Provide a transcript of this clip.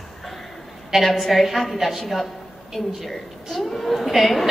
Then I was very happy that she got injured. Okay.